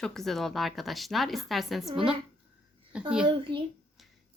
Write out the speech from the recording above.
Çok güzel oldu arkadaşlar. İsterseniz bunu Daha üfleyeyim.